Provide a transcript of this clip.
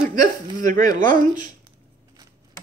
This is a great lunch.